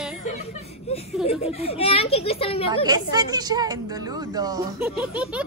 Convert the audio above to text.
E anche questa è la mia Ma che stai dicendo, Ludo?